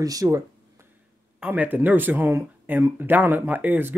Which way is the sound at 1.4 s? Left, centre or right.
Centre.